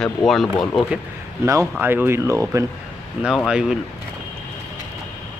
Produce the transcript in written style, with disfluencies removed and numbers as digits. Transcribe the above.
Have one ball. Okay, now I will open, now I will.